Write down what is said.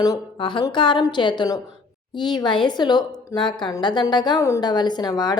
అహంకారం చేతను ఈ వయసులో నాకండదండగా ఉండవలసిన వాడు.